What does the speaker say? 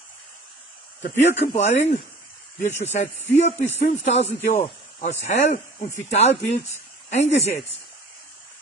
Der Birkenporling wird schon seit 4.000 bis 5.000 Jahren als Heil- und Vitalpilz eingesetzt.